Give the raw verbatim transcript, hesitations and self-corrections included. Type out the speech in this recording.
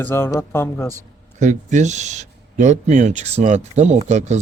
Tezahürat tam gaz. kırk bir dört milyon çıksın artık değil mi? O kadar.